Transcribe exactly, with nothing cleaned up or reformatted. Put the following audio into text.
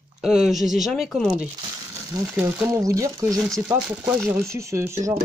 Euh, je les ai jamais commandés. Donc, euh, comment vous dire que je ne sais pas pourquoi j'ai reçu ce, ce genre.